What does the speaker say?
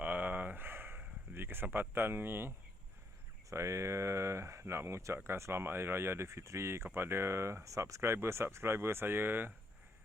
Di kesempatan ni saya nak mengucapkan selamat Hari Raya Aidilfitri kepada subscriber-subscriber saya.